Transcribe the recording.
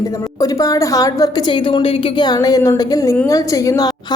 നമ്മൾ ഒരുപാട് hard work ചെയ്തുകൊണ്ടിരിക്കുകയാണ് എന്നുണ്ടെങ്കിൽ നിങ്ങൾ ചെയ്യുന്ന